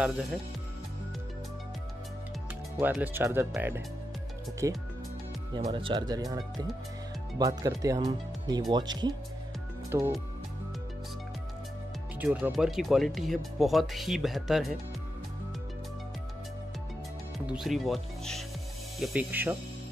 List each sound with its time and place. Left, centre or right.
0.0 s speech: centre
2.8 s speech: centre
12.2 s speech: centre
17.5 s speech: centre